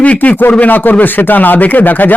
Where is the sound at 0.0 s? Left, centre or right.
Left.